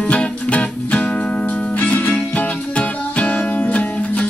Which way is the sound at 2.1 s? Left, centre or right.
Left.